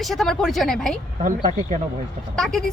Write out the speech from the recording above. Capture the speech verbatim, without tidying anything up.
সাথে আমার পরিচয় নেই ভাই। তাহলে তাকে কেন ভয়েসটা পাঠালেন? তাকে।